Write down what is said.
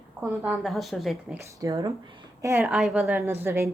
Konudan daha söz etmek istiyorum. Eğer ayvalarınızı